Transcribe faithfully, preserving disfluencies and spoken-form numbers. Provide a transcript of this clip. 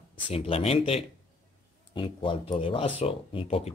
Simplemente un cuarto de vaso, un poquito.